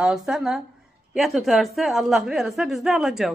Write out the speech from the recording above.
Alsana. Ya tutarsa Allah verirse biz de alacağız.